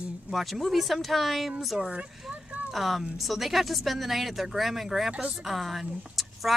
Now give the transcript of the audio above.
Watch a movie sometimes, or so they got to spend the night at their grandma and grandpa's on Friday.